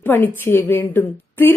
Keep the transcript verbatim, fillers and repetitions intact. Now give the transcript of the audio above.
பணி செய்ய வேண்டும். திரு.